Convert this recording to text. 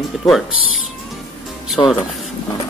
It works. Sort of.